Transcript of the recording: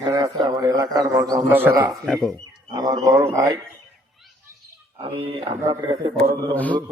এখানে আছে আমার এলাকার আমরা যারা আমার বড় ভাই, আমি আপনাদের কাছে করজোড়ে অনুরোধ।